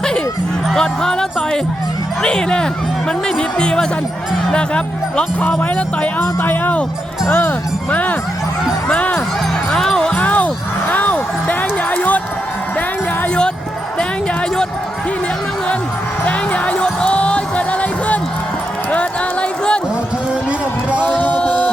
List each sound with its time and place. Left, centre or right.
0.8 s speech: centre
6.0 s speech: left
7.9 s speech: left
9.7 s music: centre
10.2 s music: left
16.2 s music: left
18.9 s a sound: left
21.0 s music: left
21.4 s a capella: left